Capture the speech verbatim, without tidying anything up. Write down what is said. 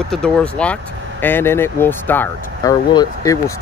With the doors locked, and then it will start, or will it, it will